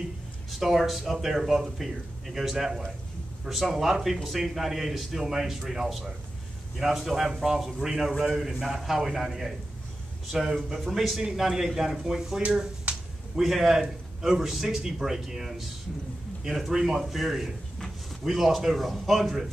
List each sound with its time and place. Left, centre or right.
0.5 s a man's voice: centre
12.9 s finger snapping: right
13.4 s a man's voice: centre